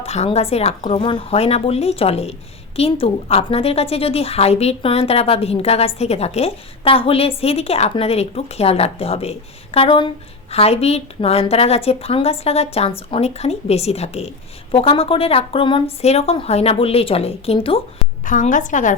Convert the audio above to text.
ফাঙ্গাসের আক্রমণ হয় না বললেই চলে। কিন্তু আপনাদের কাছে যদি হাইব্রিড নয়নতারা বা ভিনকা গাছ থেকে থাকে, তাহলে সেই দিকে আপনাদের একটু খেয়াল রাখতে হবে, কারণ হাইব্রিড নয়নতারা গাছে ফাঙ্গাস লাগার চান্স অনেকখানি বেশি থাকে। পোকামাকড়ের আক্রমণ সেরকম হয় না বললেই চলে, কিন্তু ফাঙ্গাস লাগার